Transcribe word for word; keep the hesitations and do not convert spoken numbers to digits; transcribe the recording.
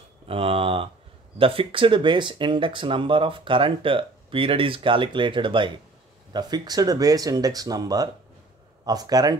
The fixed base index number of current period is calculated by the fixed base index number of current.